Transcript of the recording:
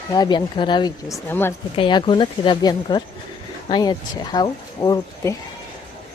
રાબિયાન ઘર આવી ગયું છે. અમારથી કંઈ આઘું નથી રાબિયાન ઘર, અહીંયા જ છે હાવ ઓળખતે.